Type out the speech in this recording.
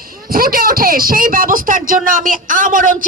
ফুটে ওঠে, সেই ব্যবস্থার জন্য আমি আমরণ।